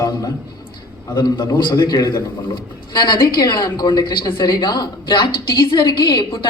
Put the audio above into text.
ಸಾಂಗ್ನ. ಅದನ್ನ 100 ಸತಿ ಕೇಳಿದೆ ನನ್ನ ಮಗಳು. ನಾನು ಅದೇ ಕೇಳೋಣ ಅನ್ಕೊಂಡೆ ಕೃಷ್ಣ ಸರ್, ಈಗ ಬ್ರಾಟ್ ಟೀಸರ್ಗೆ ಪುಟ್ಟ.